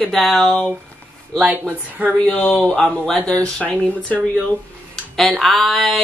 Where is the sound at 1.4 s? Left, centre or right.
Right.